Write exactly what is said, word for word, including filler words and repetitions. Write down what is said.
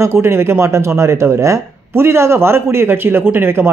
கூட்டணி வைக்க மாட்டேன்னு சொன்னாரே தவிர புதிதாக வரக்கூடிய கட்சியில கூட்டணி வைக்க மாட்டேன்.